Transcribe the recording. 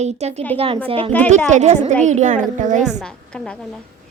ലൈറ്റൊക്കെ ഇട്ട് കാണിച്ചു തരാം. ഇത് പിറ്റേ ദിവസത്തെ വീഡിയോ ആണ് കേട്ടോ ഗൈസ്. കണ്ട കണ്ട.